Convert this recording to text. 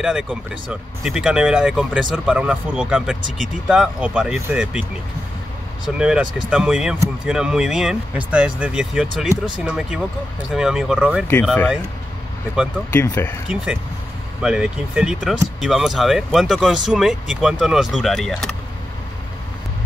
De compresor. Típica nevera de compresor para una furgo camper chiquitita o para irte de picnic. Son neveras que están muy bien, funcionan muy bien. Esta es de 18 litros, si no me equivoco. Es de mi amigo Robert, que 15. Graba ahí. ¿De cuánto? 15. 15. Vale, de 15 litros. Y vamos a ver cuánto consume y cuánto nos duraría.